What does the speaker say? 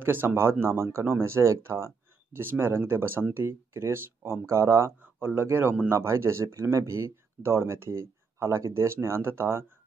के संभावित नामांकनों में से एक था, जिसमें रंग दे बसंती, क्रिस, ओमकारा और लगे रहो मुन्ना भाई जैसी फिल्में भी दौड़ में थी। हालांकि देश ने अंततः।